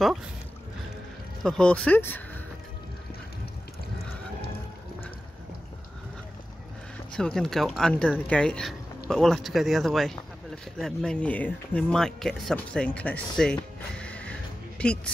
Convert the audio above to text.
Trough for horses. So we're going to go under the gate, but we'll have to go the other way. Have a look at their menu. We might get something. Let's see. Pizza.